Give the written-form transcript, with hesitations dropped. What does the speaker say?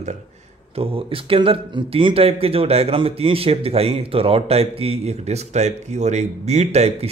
तो इसके अंदर तीन टाइप के जो डायग्राम में तीन शेप दिखाई, एक तो रॉड टाइप की, एक डिस्क टाइप की और एक बीड टाइप की।